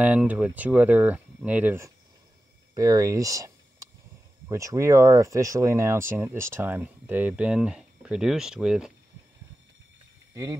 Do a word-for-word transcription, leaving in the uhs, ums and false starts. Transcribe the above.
With two other native berries, which we are officially announcing at this time. They've been produced with Beauty.